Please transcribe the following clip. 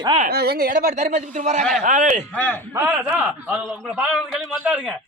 எங்க எடப்பாடி தர்மபுரி போறாங்க. மகாராஜா, உங்களை பாக்குறது கிளம்பி வந்தாருங்க.